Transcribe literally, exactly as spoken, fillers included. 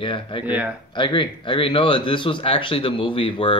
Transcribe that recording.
Yeah, I agree. Yeah. I agree. I agree. No, this was actually the movie where.